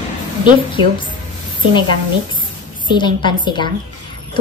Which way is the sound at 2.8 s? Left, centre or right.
Centre.